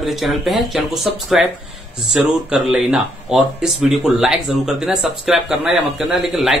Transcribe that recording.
मेरे चैनल पे हैं, चैनल को सब्सक्राइब जरूर कर लेना और इस वीडियो को लाइक जरूर कर देना। सब्सक्राइब करना या मत करना, लेकिन लाइक।